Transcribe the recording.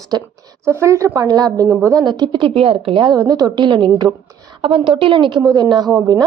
So filter பண்ணல அப்படிங்கும்போது அந்த திப்பி திப்பியாக இருக்கு இல்லையா, அது வந்து தொட்டியில் நின்றும். அப்போ அந்த தொட்டியில் நிற்கும் போது என்ன ஆகும் அப்படின்னா,